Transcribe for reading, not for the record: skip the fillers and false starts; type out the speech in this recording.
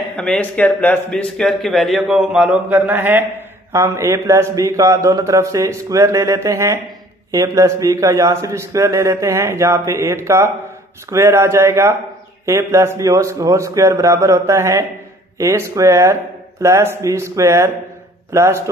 हमें a square plus b square की value को मालूम करना है। हम a plus B का दोनों तरफ से स्क्वायर ले लेते हैं, a plus B का यहाँ से भी स्क्वायर ले लेते हैं, यहाँ पे 8 का स्क्वायर आ जाएगा। A plus B whole square बराबर होता है a square plus b square plus।